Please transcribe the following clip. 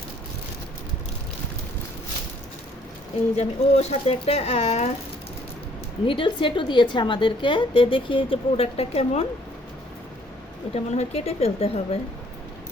এই যে আমি ও সাথে একটা নিডল সেটও দিয়েছে আমাদেরকে। তো দেখি এই যে প্রোডাক্টটা কেমন। এটা মনে হয় কেটে ফেলতে হবে।